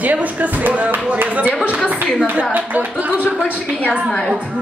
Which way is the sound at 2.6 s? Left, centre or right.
Right.